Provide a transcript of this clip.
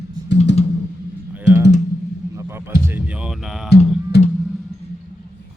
Ayan, napapansin nyo na.